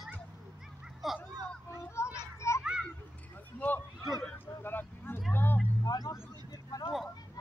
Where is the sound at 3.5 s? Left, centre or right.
Left.